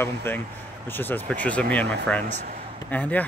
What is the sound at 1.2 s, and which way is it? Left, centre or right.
Speech, left.